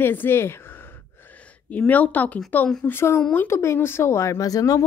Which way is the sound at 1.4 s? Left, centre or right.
Left.